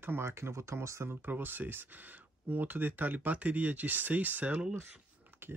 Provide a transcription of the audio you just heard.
Máquina, eu vou estar mostrando para vocês. Um outro detalhe, bateria de 6 células, que